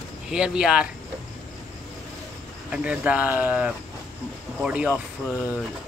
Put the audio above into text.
Here we are under the body of.